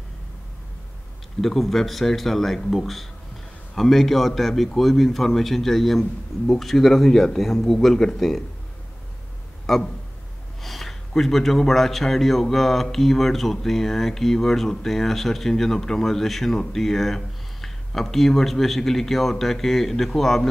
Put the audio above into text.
देखो, websites are like books. हमें क्या होता है, अभी कोई भी इंफॉर्मेशन चाहिए हम बुक्स की तरफ नहीं जाते हैं, हम गूगल करते हैं। अब कुछ बच्चों को बड़ा अच्छा आइडिया होगा, कीवर्ड्स होते हैं, search engine optimisation होती है। अब कीवर्ड्स बेसिकली क्या होता है कि देखो आपने